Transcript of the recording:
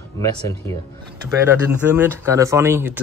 mess in here. Too bad I didn't film it, kind of funny.